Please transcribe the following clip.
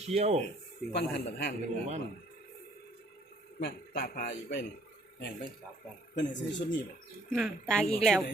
เชียว ฟังท่านประธานเพิ่น วัน แม่ตากผ้าอีกไปนี่แห้งไป เพิ่นให้ใส่ชุดนี้บ่ ตากอีกแล้ว